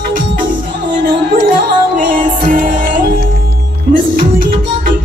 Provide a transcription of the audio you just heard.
जाना बुलावे से मजबूरी का भी।